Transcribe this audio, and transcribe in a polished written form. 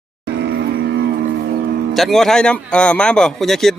จัดงัวไทยน้ำมาบ่คุณยายคิด